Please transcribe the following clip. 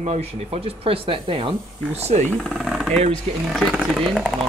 Motion. If I just press that down, you will see air is getting injected in, and